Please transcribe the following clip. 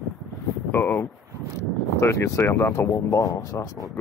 Uh-oh. So as you can see, I'm down to one bar, so that's not good.